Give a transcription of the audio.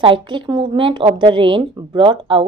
Cyclic movement of the rain brought out.